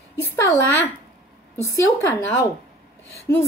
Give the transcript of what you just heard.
Está lá no seu canal, no